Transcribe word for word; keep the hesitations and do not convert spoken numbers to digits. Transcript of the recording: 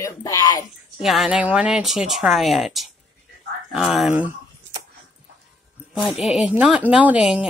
Bad. Yeah, and I wanted to try it. Um, but it is not melting.